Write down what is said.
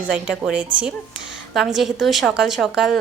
ডিজাইনটা করেছি। তো আমি যেহেতু সকাল সকাল